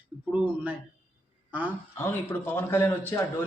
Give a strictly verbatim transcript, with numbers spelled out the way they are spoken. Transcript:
ఇప్పుడు ఉన్నాయి. ఆ? అవును, ఇప్పుడు పవన్ కళ్యాణ్ వచ్చి ఆ డోలి.